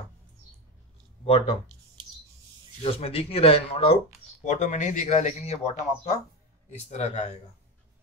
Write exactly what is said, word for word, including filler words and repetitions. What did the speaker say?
Bottom जो उसमें दिख नहीं रहा है, no doubt photo में नहीं दिख रहा है, लेकिन ये बॉटम आपका इस तरह का आएगा।